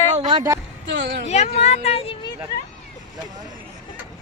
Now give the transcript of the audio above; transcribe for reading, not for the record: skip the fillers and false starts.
જય માતાજી મિત્ર.